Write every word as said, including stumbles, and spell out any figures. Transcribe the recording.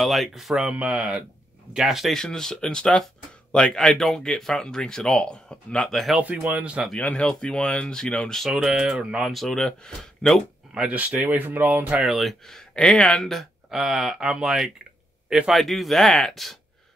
Like from uh, gas stations and stuff. Like, I don't get fountain drinks at all. Not the healthy ones, not the unhealthy ones, you know, soda or non-soda. Nope. I just stay away from it all entirely. And uh, I'm like, if I do that,